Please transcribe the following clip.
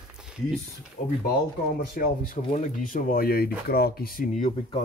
Hier's op die baalkamer self, is gewoonlik hierso waar jy die krakies sien hier op die kant.